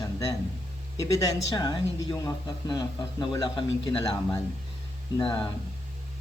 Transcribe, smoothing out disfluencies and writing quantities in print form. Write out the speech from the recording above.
Din. Ebidensya, hindi yung ngakak na ngakak na wala kaming kinalaman na.